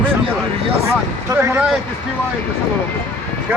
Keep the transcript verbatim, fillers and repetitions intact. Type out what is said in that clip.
Я говорю, я Ви граєте, співаєте, що ви робите?